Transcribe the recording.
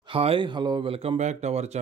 Hi, hello, welcome back to our channel.